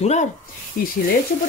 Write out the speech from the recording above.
Y si le echo, por